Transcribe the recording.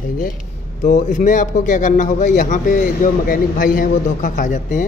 देंगे। तो इसमें आपको क्या करना होगा, यहाँ पे जो मैकेनिक भाई हैं वो धोखा खा जाते हैं।